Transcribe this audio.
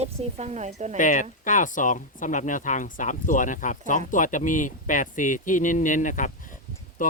FC ฟังหน่อยตัวไหนคะ 892สำหรับแนวทาง 3 ตัวนะครับ ค่ะ 2 ตัวจะมี 84 ที่เน้นๆนะครับ ตัว